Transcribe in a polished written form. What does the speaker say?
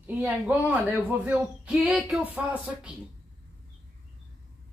E agora eu vou ver o que que eu faço aqui.